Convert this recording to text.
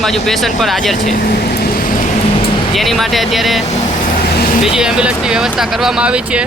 હજુ પેશન્ટ પર હાજર છે, જેની માટે અત્યારે બીજી એમ્બ્યુલન્સની વ્યવસ્થા કરવામાં આવી છે.